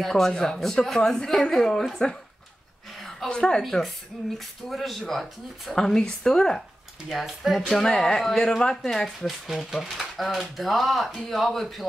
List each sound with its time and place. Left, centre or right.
0.0 s a woman's voice: centre
3.3 s a woman's voice: centre
3.6 s speech: centre
5.8 s a woman's voice: centre
7.1 s speech: centre
7.7 s a woman's voice: centre